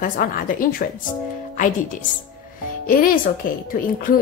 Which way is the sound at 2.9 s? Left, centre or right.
Left.